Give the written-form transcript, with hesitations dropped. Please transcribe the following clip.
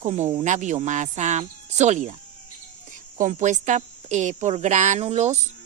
Como una biomasa sólida, compuesta por gránulos.